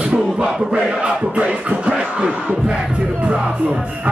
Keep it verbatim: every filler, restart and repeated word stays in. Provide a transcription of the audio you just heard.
Smooth operator, operate correctly. But back to the problem.